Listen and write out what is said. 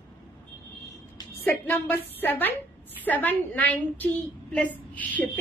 Set number 7, 790 plus shipping.